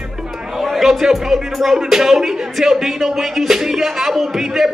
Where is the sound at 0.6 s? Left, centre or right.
Centre.